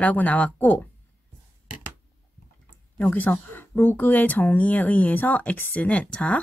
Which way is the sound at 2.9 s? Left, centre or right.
Left.